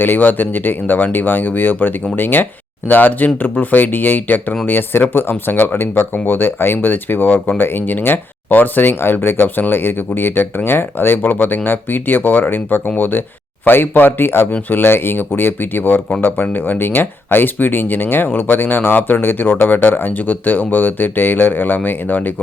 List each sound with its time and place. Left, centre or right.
0.0 s speech: left